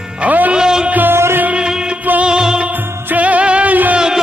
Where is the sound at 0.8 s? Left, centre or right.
Right.